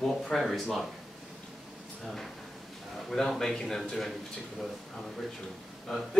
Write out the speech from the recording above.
What prayer is like, without making them do any particular kind of ritual.